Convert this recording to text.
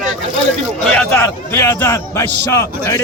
2000, 2000, 2200।